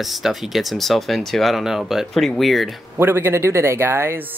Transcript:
Stuff he gets himself into, I don't know, but pretty weird. What are we gonna do today, guys?